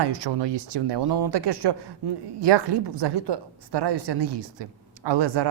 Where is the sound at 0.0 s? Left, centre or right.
Right.